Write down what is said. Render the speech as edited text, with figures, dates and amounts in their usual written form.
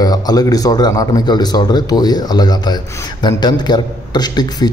अलग डिसऑर्डर है, anatomical disorder है, तो ये अलग आता है। Then 10th characteristic.